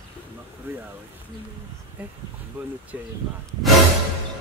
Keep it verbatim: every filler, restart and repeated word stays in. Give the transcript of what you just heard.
Amakuru yawe? Eh, mbona ukeye, man.